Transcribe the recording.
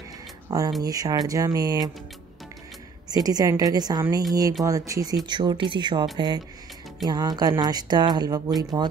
और हम ये शारजा में सिटी सेंटर के सामने ही एक बहुत अच्छी सी छोटी सी शॉप है। यहाँ का नाश्ता हलवा पूरी बहुत।